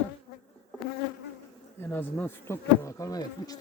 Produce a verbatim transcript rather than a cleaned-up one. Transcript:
En azından stok bakalım. Evet, bu.